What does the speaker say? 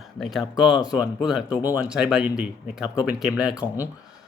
นะครับก็ส่วนผู้รักษาประตูเมื่อวันใช้บายินดีนะครับก็เป็นเกมแรกของ